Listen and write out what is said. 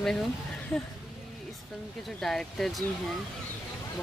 में हूँ। इस फिल्म के जो डायरेक्टर जी हैं।